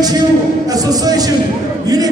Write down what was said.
Association.